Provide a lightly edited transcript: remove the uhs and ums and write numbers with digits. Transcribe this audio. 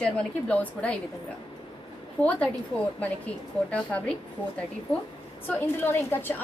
మనకి బ్లౌజ్ కూడా ఈ విధంగా. 434 మనకి quota fabric 434. So ఇందులోనే ఇంకా.